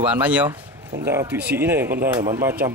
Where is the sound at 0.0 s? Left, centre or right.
Centre.